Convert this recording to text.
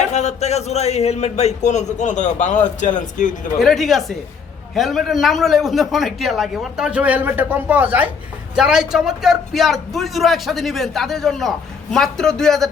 1000 টাকা জোড়া এই হেলমেট ভাই, কোন কোন বাংলাদেশ চ্যালেঞ্জ কেউ দিতে পারবে। এটা ঠিক আছে, হেলমেটের নাম ললে বন্ধু অনেক টিয়া লাগে, বর্তমান সময় হেলমেটটা কম পাওয়া যায়। যারা এই চমৎকার পেয়ার দুই জোড়া একসাথে নেবেন তাদের জন্য মাত্র 2000।